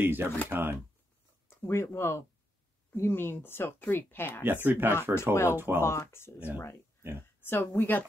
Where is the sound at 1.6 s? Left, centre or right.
Left.